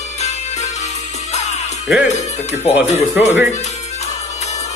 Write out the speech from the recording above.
Eita, que forrozinho gostoso, hein?